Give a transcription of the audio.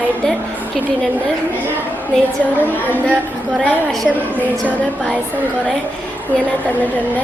ആയിട്ട് കിട്ടിയിട്ടുണ്ട്. നെയ്ച്ചോറും എന്താ കുറേ വർഷം നെയ്ച്ചോറ് പായസം കുറേ ഇങ്ങനെ തന്നിട്ടുണ്ട്.